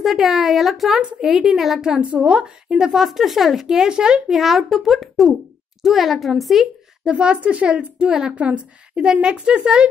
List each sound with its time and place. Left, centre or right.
0.0 s a woman's voice: centre
2.0 s speech: right
2.9 s a woman's voice: centre
7.1 s speech: right
8.1 s speech: centre
8.4 s speech: right